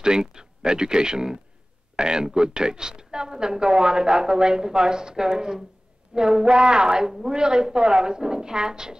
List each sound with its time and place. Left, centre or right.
0.0 s a woman's voice: centre